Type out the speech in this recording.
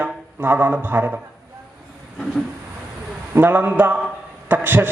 നാടാണ് ഭാരതം. നളന്ദ, തക്ഷ.